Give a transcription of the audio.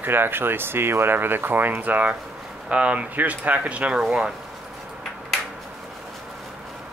Could actually see whatever the coins are. Here's package number one.